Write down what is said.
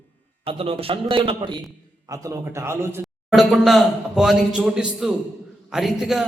అతను ఒక షండుడై ఉన్నప్పటికీ అతను ఒకటి ఆలోచన పడకుండా అపవాదికి చోటిస్తూ ఆ రీతిగా.